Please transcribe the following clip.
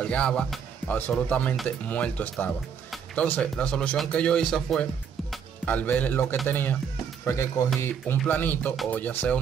Cargaba, absolutamente muerto estaba. Entonces la solución que yo hice fue, al ver lo que tenía, fue que cogí un planito o ya sea.